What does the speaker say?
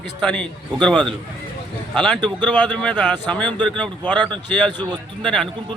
పాకిస్తానీ ఉగ్రవాదులు. అలాంటి ఉగ్రవాదుల మీద సమయం దొరికినప్పుడు పోరాటం చేయాల్సి వస్తుందని అనుకుంటున్నారు.